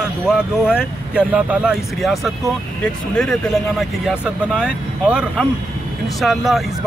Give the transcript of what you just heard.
दुआ गो है कि अल्लाह ताला इस रियासत को एक सुनहरे तेलंगाना की रियासत बनाए और हम इंशाअल्लाह इस।